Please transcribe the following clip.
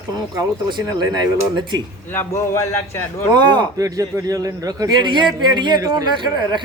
પણ હું કાળુ તુલસીને લઈને આવેલો નથી. એટલે બહુ વાર લાગશે આ દોઢ. તો પેઢીએ પેઢીએ લઈને રખડશો એમ હું પેઢીએ પેઢીએ તો નહીં રખડી.